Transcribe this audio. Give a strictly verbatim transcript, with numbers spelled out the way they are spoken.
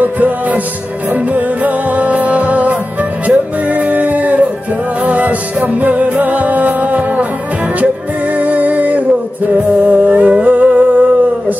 Ρωτάς για μένα και μη ρωτάς για μένα και μη ρωτάς.